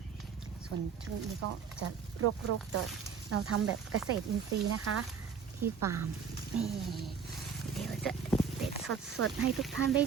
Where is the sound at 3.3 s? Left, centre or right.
Right.